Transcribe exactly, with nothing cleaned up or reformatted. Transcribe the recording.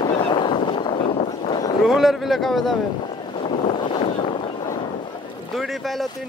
রুহুলের বিলে কবে যাবেন? দুইটি পাইলো তিন।